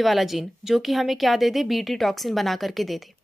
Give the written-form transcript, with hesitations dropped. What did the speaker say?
वाला जीन, जो कि हमें क्या दे दे, बीटी टॉक्सिन बना करके दे दे।